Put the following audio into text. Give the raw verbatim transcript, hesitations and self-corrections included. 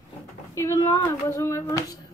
Even though I wasn't with Rusev.